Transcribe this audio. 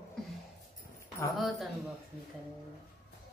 बहुत अनबॉक्सिंग करेंगे।